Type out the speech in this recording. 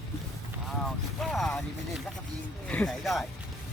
อ้าวว่านี่ไม่เล่นสักทีไหนได้